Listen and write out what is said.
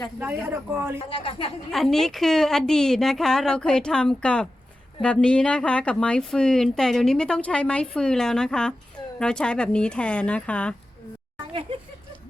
อันนี้คืออดีตนะคะ เราเคยทำกับแบบนี้นะคะ กับไม้ฟืน แต่เดี๋ยวนี้ไม่ต้องใช้ไม้ฟืนแล้วนะคะ เราใช้แบบนี้แทนนะคะ